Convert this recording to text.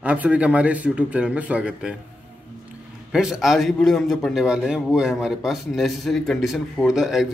आप सभी का हमारे इस YouTube channel में स्वागत है। फ्रेंड्स, आज की वीडियो हम जो पढ़ने वाले हैं वो है हमारे पास necessary condition for the.